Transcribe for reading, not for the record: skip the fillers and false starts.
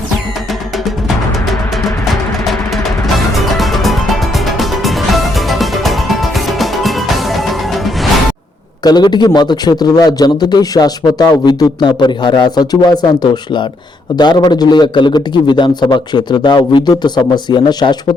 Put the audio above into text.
ಕಲಘಟಗಿ ಮತಕ್ಷೇತ್ರದ ಜನತೆಗೆ ಶಾಶ್ವತ ವಿದ್ಯುತ್ನ ಪರಿಹಾರ, ಸಚಿವ ಸಂತೋಷ್ ಲಾಡ್. ಧಾರವಾಡ ಜಿಲ್ಲೆಯ ಕಲಘಟಗಿ ವಿಧಾನಸಭಾ ಕ್ಷೇತ್ರದ ವಿದ್ಯುತ್ ಸಮಸ್ಯೆಯನ್ನು ಶಾಶ್ವತ.